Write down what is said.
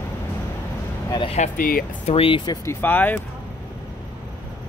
At a hefty 355.